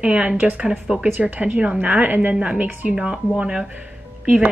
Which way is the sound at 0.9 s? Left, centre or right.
Right.